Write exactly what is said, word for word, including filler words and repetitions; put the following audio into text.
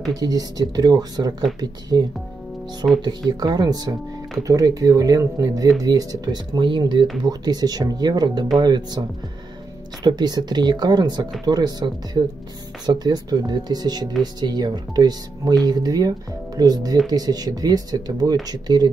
пятидесяти трёх сорока пяти сотых e-currency, которые эквивалентны две тысячи двести. То есть к моим двум тысячам евро добавится сто пятьдесят три e-currency, которые соответствуют две тысячи двести евро. То есть моих две плюс две тысячи двести, это будет четыре.